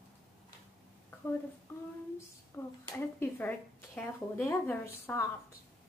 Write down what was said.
Coat of arms. Oh, I have to be very careful. They are very soft.